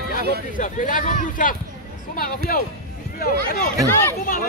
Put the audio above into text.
Jaag op, Youssef. Jaag op, Youssef. Kom maar, voor jou. Ga door, ga door, kom maar.